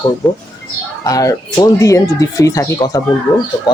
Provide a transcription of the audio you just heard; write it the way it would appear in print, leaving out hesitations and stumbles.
করব। আর ফোন দিয়েন যদি ফ্রি থাকি কথা বলবো। তো।